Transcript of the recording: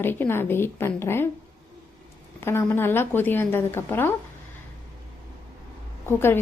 வரைக்கும் நான் வெயிட் பண்ணுறேன். இப்போ நம்ம நல்லா கொதி வந்ததுக்கப்புறம் குக்கர்.